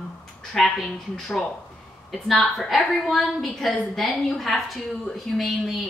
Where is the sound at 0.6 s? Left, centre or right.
Centre.